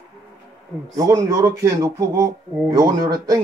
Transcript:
요거는 요렇게 눕히고 요거는 요렇게.